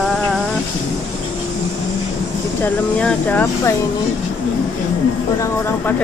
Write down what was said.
Di dalamnya ada apa ini? Orang-orang pada